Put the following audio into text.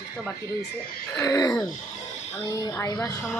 তো বাকি রয়েছে। আমি আইবার সময়।